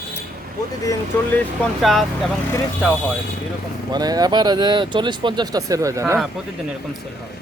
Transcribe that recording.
প্রতিদিন 40, 50 এবং 30টাও হয় এরকম। মানে এবারে যে 40-50টা সেল হয়ে যায় না? হ্যাঁ, প্রতিদিন এরকম সেল হয়।